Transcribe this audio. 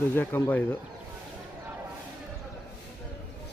ಧ್ವಜ ಕಂಬ ಇದು.